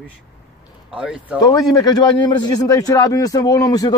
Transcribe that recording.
To uvidíme, každopádně mě mrzí, že jsem tady včera byl, měl jsem volno, musím to.